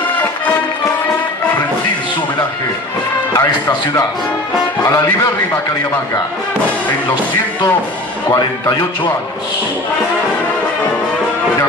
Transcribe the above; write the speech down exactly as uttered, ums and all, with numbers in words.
Rendir su homenaje a esta ciudad, a la libérrima Cariamanga, en los ciento cuarenta y ocho años.